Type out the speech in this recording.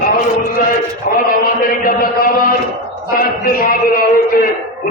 তাহলে বোঝা যায় আমার বাবা কাবার চারটে সাহায্য হচ্ছে।